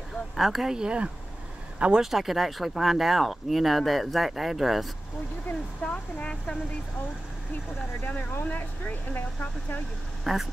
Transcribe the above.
Okay, yeah. I wished I could actually find out, you know, the exact address. Well, you can stop and ask some of these old people that are down there on that street, and they'll probably tell you. That's